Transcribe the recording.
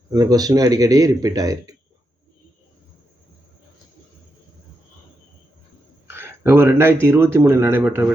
அந்த கொஸ்டின் அடிக்கடி ரிப்பீட் ஆகிருக்கு. அப்புறம் 2023 நடைபெற்ற.